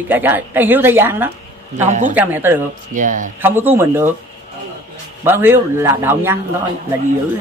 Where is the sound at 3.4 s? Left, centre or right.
Centre.